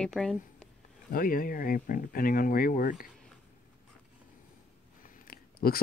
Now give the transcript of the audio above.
Apron. Oh yeah, your apron, depending on where you work. Looks